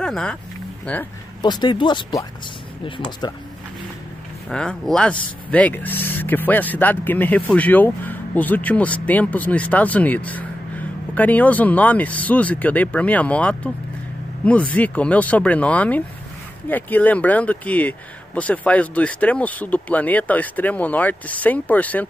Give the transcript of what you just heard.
Paraná, né? Postei duas placas, deixa eu mostrar. Las Vegas, que foi a cidade que me refugiou os últimos tempos nos Estados Unidos. O carinhoso nome Suzy que eu dei para minha moto, Muzica, o meu sobrenome. E aqui lembrando que você faz do extremo sul do planeta ao extremo norte 100%